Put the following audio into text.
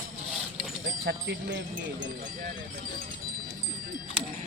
36 में नहीं है।